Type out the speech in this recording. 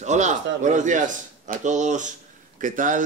Hola, buenos días a todos. ¿Qué tal?